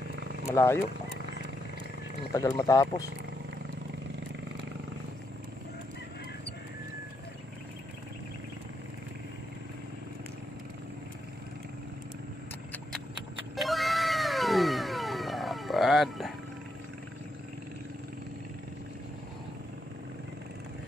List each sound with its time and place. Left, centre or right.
0.5 s speech: centre
1.1 s wild animals: right
2.5 s speech: centre
13.6 s cat: centre